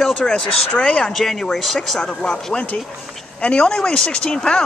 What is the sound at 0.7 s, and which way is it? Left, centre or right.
Speech, left.